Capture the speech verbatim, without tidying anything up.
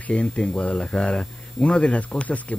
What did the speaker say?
Gente en Guadalajara. Una de las cosas que